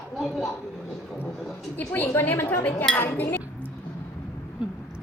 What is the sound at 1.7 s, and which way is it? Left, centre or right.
Speech, left.